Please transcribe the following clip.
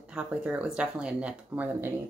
Halfway through, it was definitely a nip more than anything.